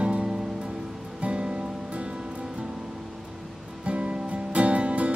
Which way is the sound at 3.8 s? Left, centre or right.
Right.